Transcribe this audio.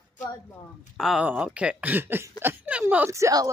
Budlong. Oh, okay. The motel.